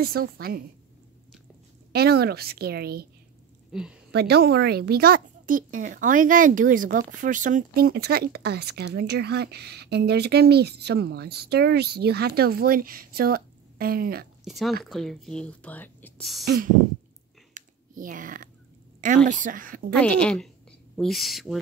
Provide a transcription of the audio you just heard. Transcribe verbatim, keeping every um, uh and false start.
Is so fun and a little scary. But don't worry, we got the. Uh, all you gotta do is look for something. It's like a scavenger hunt, and there's gonna be some monsters you have to avoid. So, and it's not a clear view, but it's yeah. And I, besides, good thing I and we we're.